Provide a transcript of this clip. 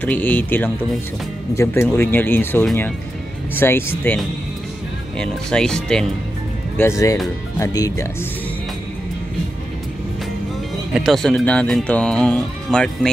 380 lang to guys. Oh. Diyan pa yung original insole niya. Size 10. Ayan, oh, size 10. Gazelle Adidas. Ito, sunod natin tong Mark.